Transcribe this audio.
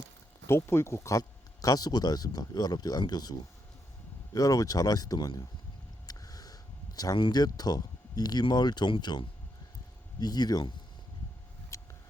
도포 입고 가 쓰고 다녔습니다. 이 할아버지가 안경 쓰고. 이 할아버지 잘 아시더만요. 장제터, 이기마을 종점, 이기령.